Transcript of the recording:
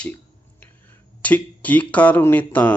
ঠিক কী কারণে।